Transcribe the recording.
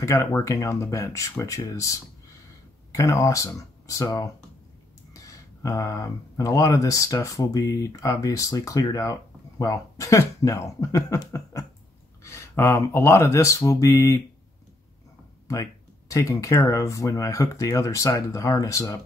I got it working on the bench, which is kind of awesome. So, and a lot of this stuff will be obviously cleared out. Well, no. A lot of this will be like taken care of when I hook the other side of the harness up.